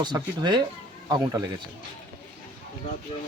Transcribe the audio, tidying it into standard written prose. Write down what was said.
Circuit হয়ে আগুনটা লেগেছে।